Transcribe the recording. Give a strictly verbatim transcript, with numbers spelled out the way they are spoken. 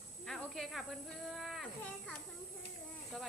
อ่ะโอเคค่ะเพื่อน โอเคค่ะเพื่อนๆ ๆสวัส